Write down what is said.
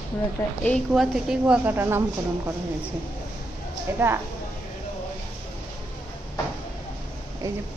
পুরোটা এই গুহা থেকে গুয়াকাটা নামকরণ করা হয়েছে। এটা এই যে।